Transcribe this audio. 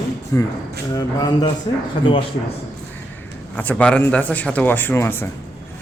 বারান্দা আছে, সাথে ওয়াশরুম আছে। আচ্ছা, বারান্দা আছে, সাথে ওয়াশরুম আছে।